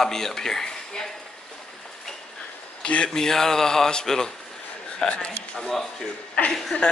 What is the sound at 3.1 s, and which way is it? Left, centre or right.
A man's voice, centre.